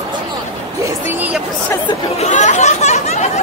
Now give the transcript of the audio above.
Извини, я просто сейчас.